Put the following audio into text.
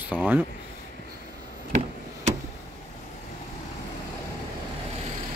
Stanju.